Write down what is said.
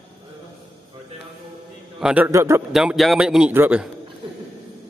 Ah, drop, drop, drop. Jangan banyak bunyi, drop je.